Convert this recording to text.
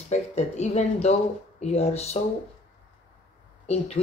Respected, even though you are so intuitive.